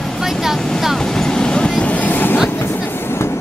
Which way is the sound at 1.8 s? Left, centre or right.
Left.